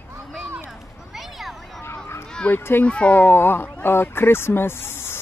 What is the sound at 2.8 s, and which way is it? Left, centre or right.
Speech, left.